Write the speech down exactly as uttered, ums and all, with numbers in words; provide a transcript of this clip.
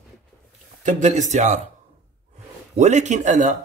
تبدأ الاستعارة. ولكن أنا.